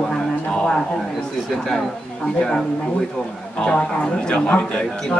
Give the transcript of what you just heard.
ทางนั้นนะเพราะว่าท่าน 就是现在比较不会痛啊，比较好一点。